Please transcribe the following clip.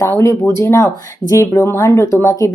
তাহলে বুঝে নাও যে ব্রহ্মাণ্ড তোমাকে।